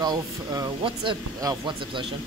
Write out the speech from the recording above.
Auf WhatsApp sag ich schon.